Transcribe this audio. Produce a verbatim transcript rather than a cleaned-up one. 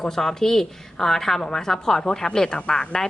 Microsoft ที่เอ่อทำออกมา support พวกแท็บเล็ตต่างๆ ได้